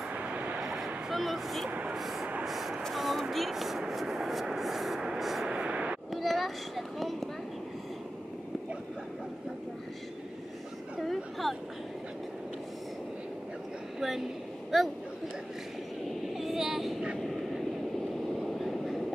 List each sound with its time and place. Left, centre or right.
0.1 s vehicle: right
1.1 s speech: centre
1.7 s speech: right
2.0 s speech: centre
2.9 s a sound: centre
5.5 s vehicle: right
6.1 s a sound: centre
11.0 s a sound: centre
13.9 s a sound: centre
14.7 s speech: centre
16.3 s vehicle: centre
18.4 s train: centre